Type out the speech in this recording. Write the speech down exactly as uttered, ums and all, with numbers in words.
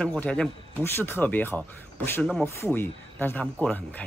生活条件不是特别好，不是那么富裕，但是他们过得很开。